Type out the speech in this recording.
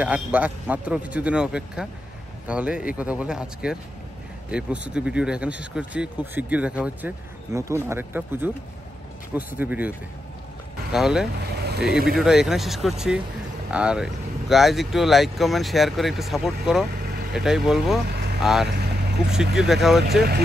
আর মাত্র কিছুদিনের অপেক্ষা। তাহলে এই কথা বলে আজকের এই প্রস্তুতি ভিডিওটা এখানে শেষ করছি। খুব শিগগির দেখা হচ্ছে নতুন আরেকটা পুজোর প্রস্তুতি ভিডিওতে। তাহলে এই ভিডিওটা এখানে শেষ করছি। আর গাইজ একটু like comment share করে একটু সাপোর্ট করো, এটাই বলবো। আর খুব শিগগির দেখা হচ্ছে।